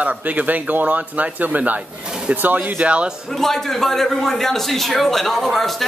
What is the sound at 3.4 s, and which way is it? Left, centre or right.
Speech, centre.